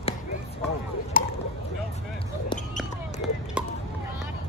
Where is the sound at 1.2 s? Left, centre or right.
Left.